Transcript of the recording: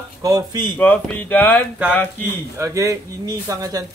Kopi. Kopi dan kaki. Okey, ini sangat cantik.